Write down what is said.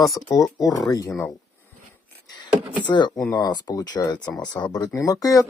Нас оригінал. Це у нас виходить масогабаритний макет.